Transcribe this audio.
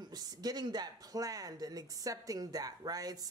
Getting that planned and accepting that, right?